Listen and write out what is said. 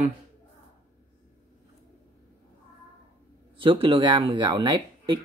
Số kg gạo nếp x.